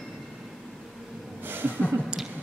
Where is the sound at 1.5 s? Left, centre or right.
Right.